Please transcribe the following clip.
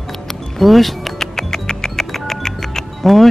Push. Push.